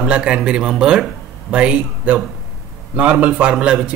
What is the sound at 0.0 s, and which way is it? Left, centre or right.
Speech, centre.